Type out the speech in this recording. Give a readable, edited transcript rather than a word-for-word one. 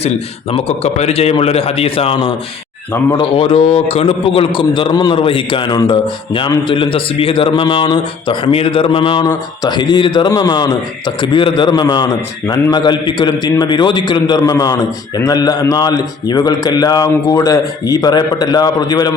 നമുക്കൊക്കെ പരിചയമുള്ളൊരു ഹദീസാണ്. നമ്മുടെ ഓരോ കെണുപ്പുകൾക്കും ധർമ്മം നിർവഹിക്കാനുണ്ട്. ഞാൻ ചൊല്ലും തസ്ബീഹ് ധർമ്മമാണ്, തഹ്മീദ് ധർമ്മമാണ്, തഹ്ലീൽ ധർമ്മമാണ്, തക്ബീർ ധർമ്മമാണ്, നന്മ കൽപ്പിക്കലും തിന്മ വിരോധിക്കലും ധർമ്മമാണ്. എന്നാൽ ഇവകൾക്കെല്ലാം കൂടെ ഈ പറയപ്പെട്ട എല്ലാ പ്രതിഫലം.